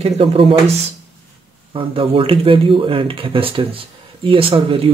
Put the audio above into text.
Can compromise on the voltage value and capacitance. ESR value.